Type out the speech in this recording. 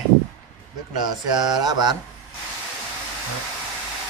Biết là xe đã bán.